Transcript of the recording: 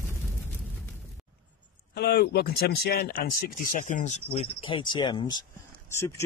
Hello, welcome to MCN and 60 seconds with KTM's Super